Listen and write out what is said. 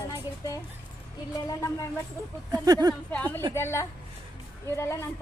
ಚೆನ್ನಾಗಿರುತ್ತೆ. ಇಲ್ಲೆಲ್ಲ ನಮ್ಮ ಮೆಂಬರ್ಸ್ಗಳು ಕೂತ್ಕೊಂಡಿದ್ದಾರೆ, ನಮ್ಮ ಫ್ಯಾಮಿಲಿ ಇದೆಲ್ಲ. ಇವರೆಲ್ಲ ನನ್ನ.